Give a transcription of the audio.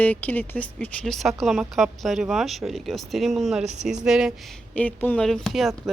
Kilitli üçlü saklama kapları var. Şöyle göstereyim bunları sizlere. Evet, bunların fiyatları.